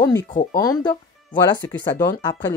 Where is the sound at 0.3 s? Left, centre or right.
Left.